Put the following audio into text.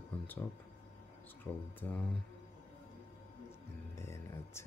On top, scroll down, and then.